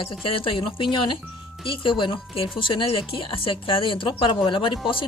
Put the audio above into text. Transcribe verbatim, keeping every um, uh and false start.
Aquí adentro hay unos piñones y que bueno, que él funciona de aquí hacia acá adentro para mover la mariposa.